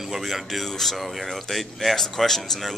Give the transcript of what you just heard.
What are we going to do? So, if they ask the questions and they're